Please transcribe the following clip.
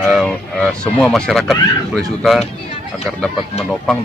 Semua masyarakat Sulawesi Utara agar dapat menopang.